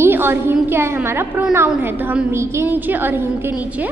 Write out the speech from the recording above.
मी और हिम क्या है, हमारा प्रोनाउन है, तो हम मी के नीचे और हिम के नीचे।